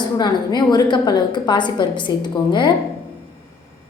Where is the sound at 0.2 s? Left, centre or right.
Centre.